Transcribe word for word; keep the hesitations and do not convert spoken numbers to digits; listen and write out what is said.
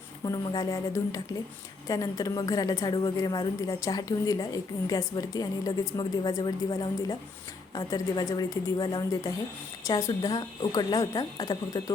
म्हणून मग आल्या आल्या धुवून टाकले. त्यानंतर मग घराला झाडू वगैरे मारून दिला, चहा ठेवून दिला एक गॅसवरती आणि लगेच मग देवाजवळ दिवा लावून दिला. तर देवाजवळ इथे दिवा लावून देत आहे. चहासुद्धा उकडला होता, आता फक्त तो.